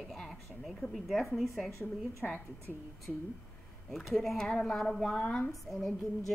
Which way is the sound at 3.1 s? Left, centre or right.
Centre.